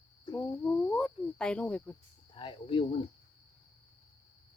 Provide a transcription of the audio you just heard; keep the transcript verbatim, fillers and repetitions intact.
โอ้ยไตลงไปพุ่น ถ่ายเอาวิวมัน